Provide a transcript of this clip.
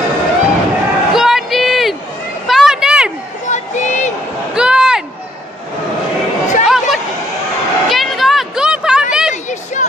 Go on, Dean! Pound him! Come on, Dean! Go on! Oh, get it on! Go on, pound him!